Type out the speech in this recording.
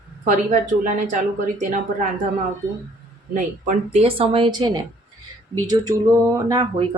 ફરીવાર ચૂલાને ચાલુ કરી તેના પર રાંધવામાં આવતું નહીં. પણ તે સમયે છે ને બીજો ચૂલો ના હોય.